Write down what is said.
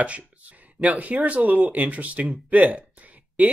Now, here's a little interesting bit.